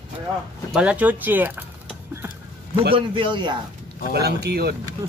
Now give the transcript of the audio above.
Balachuchi. Bougainvillea. Balangkiyod.